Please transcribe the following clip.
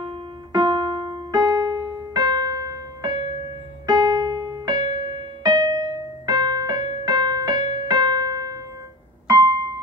(no speech)